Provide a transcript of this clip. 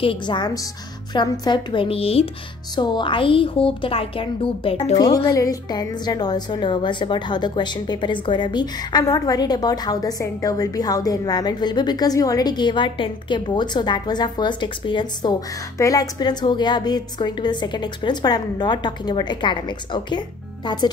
Exams from Feb 28th, so I hope that I can do better. I'm feeling a little tensed and also nervous about how the question paper is going to be. I'm not worried about how the center will be, how the environment will be, because we already gave our 10th ke board, so that was our first experience. So pehla experience ho gaya, abhi it's going to be the second experience, but I'm not talking about academics, okay? That's it.